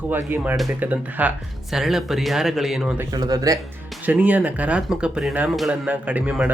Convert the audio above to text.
ಮಾಡಬೇಕಾದಂತಹ ಸರಳ ಪರಿಹಾರಗಳೇನು ಅಂತ ಕೇಳೋದಾದರೆ, ಶನಿಯ ನಕಾರಾತ್ಮಕ ಪರಿಣಾಮಗಳನ್ನು ಕಡಿಮೆ.